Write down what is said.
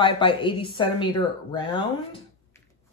By 80 centimeter round.